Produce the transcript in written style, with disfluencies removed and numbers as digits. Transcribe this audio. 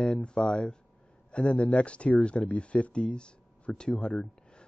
5, and then the next tier is going to be 50s for 200.